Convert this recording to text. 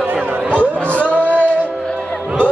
Buôn rơi.